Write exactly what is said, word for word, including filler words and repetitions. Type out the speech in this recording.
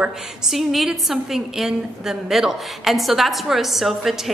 So you needed something in the middle. And so that's where a sofa table